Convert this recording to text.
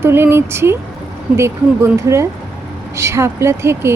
তুলে নিচ্ছি। দেখুন বন্ধুরা, শাপলা থেকে।